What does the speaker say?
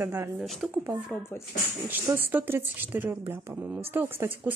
Штуку попробовать. Что 134 рубля, по-моему, стоил. Кстати, вкус.